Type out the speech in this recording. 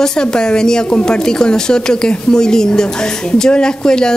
Para venir a compartir con nosotros, que es muy lindo. Yo en la escuela.